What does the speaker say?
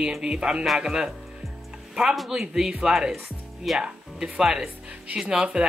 DMV, if I'm not gonna, probably the flattest. Yeah, the flattest. She's known for that.